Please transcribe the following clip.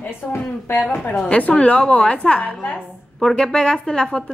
Es un perro, pero Es un lobo, Alza. ¿Por qué pegaste la foto?